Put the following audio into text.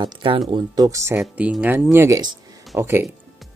Untuk settingannya guys. Oke.